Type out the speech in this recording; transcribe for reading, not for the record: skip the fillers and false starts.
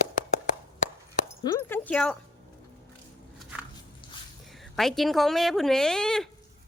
หืม คันเขียว ไปกินของแม่พุ่นแหม